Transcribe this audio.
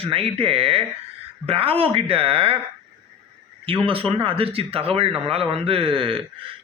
நைட்டே பிராவோ கிட்ட இவங்க சொன்ன அதிர்ச்சி தகவல் நம்மளால் வந்து.